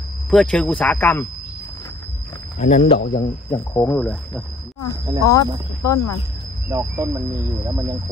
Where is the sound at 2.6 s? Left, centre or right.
Left.